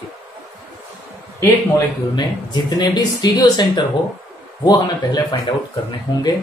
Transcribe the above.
एक मॉलिक्यूल में जितने भी स्टीरियो सेंटर हो वो हमें पहले फाइंड आउट करने होंगे।